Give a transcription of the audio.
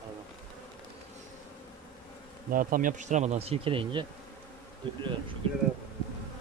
Daha tam yapıştıramadan silkeleyince dökülüvermiş.